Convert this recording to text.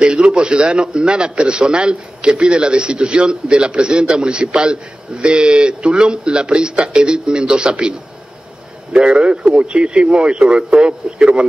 Del Grupo Ciudadano Nada Personal, que pide la destitución de la presidenta municipal de Tulum, la priista Edith Mendoza Pino. Le agradezco muchísimo y sobre todo pues quiero mandar